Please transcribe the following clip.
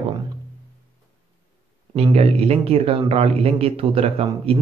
நீங்கள் இலங்கையர்கள் என்றால் இலங்கை தூதரகம்.